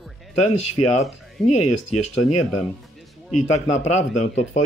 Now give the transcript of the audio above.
Ten świat nie jest jeszcze niebem. I tak naprawdę to Twoje